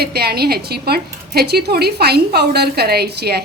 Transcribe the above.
घेते आणि ह्याची थोडी फाईन पावडर करायची आहे.